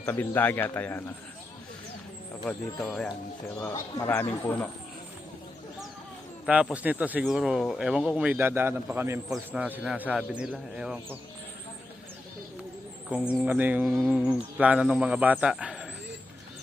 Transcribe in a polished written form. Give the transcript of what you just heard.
Tabing dagat, ayan. Ako dito, ayan, pero maraming puno. Tapos nito siguro, ewan ko kung may dadaanan pa kami yung falls na sinasabi nila, ewan ko kung ano yung plano ng mga bata.